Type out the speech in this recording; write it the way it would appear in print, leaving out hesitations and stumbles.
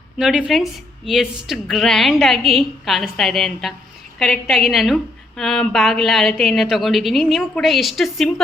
ನೋಡಿ ಫ್ರೆಂಡ್ಸ್, ಎಷ್ಟು ಗ್ರ್ಯಾಂಡಾಗಿ ಕಾಣಿಸ್ತಾ ಇದೆ ಅಂತ. ಕರೆಕ್ಟಾಗಿ ನಾನು ಬಾಗಿಲ ಅಳತೆಯನ್ನು ತೊಗೊಂಡಿದ್ದೀನಿ. ನೀವು ಕೂಡ ಎಷ್ಟು ಸಿಂಪಲ್.